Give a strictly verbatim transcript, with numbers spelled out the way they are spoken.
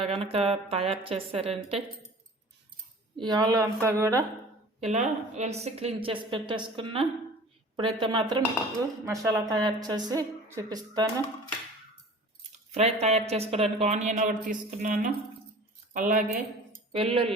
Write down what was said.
కనుక తయారు చేశారంటే ఈ ఆలు అంతా కూడా ఇలా వెలిసి క్లీన్ చేసి పెట్టేసుకున్నా. ఇప్పుడైతే మాత్రం మీకు మసాలా తయారు చేసి చూపిస్తాను. ఫ్రై తయారు చేసుకోవడానికి ఆనియన్ ఒకటి తీసుకున్నాను. అలాగే వెల్లుల్లి.